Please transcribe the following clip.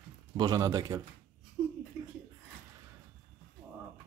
Bożena Dekiel.